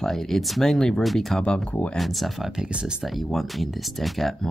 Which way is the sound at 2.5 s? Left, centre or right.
Centre.